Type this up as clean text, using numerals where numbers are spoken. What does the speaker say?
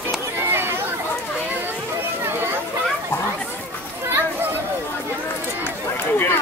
Go get it.